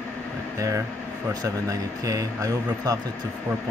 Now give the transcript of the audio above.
Right there, 4790K. I overclocked it to 4.